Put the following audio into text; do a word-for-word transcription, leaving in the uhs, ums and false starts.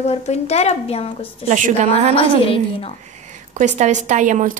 Corpo intero abbiamo questo L'asciugamano. Ma direi di no. Questa vestaglia molto